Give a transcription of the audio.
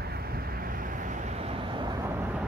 (no speech)